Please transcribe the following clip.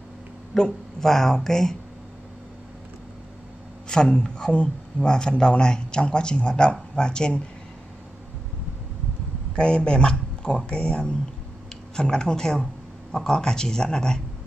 đụng vào cái phần khung và phần đầu này trong quá trình hoạt động, và trên cái bề mặt của cái phần gắn khung thêu nó có cả chỉ dẫn ở đây.